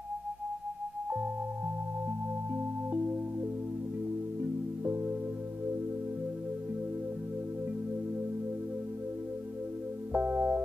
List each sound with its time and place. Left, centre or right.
2.5 s music: right
4.4 s music: right
10.1 s music: right